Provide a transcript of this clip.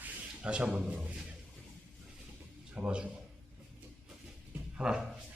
다시 한번 더 넣어볼게요. 잡아주고 하나.